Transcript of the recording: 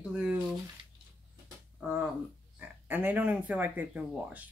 Blue, and they don't even feel like they've been washed.